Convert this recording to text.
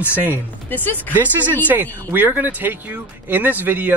Insane. This is crazy. This is insane. We are going to take you in this video.